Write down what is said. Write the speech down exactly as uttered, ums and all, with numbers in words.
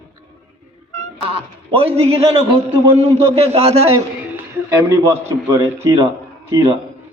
ওই দিকে কেন ঘুরতে বললুম তোকে গাধা? এমনি বস চুপ করে, থির হ, থির হ।